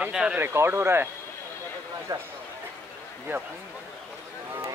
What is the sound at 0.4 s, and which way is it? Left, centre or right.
Speech, right.